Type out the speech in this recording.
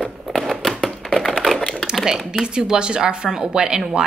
Okay, these two blushes are from Wet n Wild.